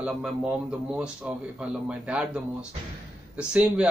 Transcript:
Love my mom the most or if I love my dad the most. The same way.